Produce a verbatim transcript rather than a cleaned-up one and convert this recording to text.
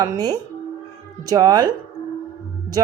আমি জল।